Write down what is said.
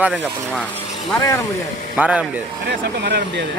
தான் சாப்பிடணுமா? மரம் ஏற முடியாது. மரம் ஏற முடியாது. நிறைய சாப்பிட்டா மரம் ஏற முடியாது.